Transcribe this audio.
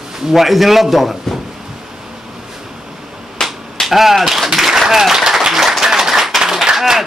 Waa idinla dooran aad iyo aad iyo aad iyo aad.